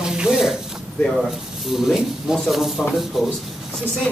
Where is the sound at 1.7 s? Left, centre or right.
Centre.